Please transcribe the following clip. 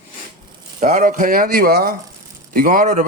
ဒါကတော့ ခရမ်းသီးပါ။ ဒီကောင်ကတော့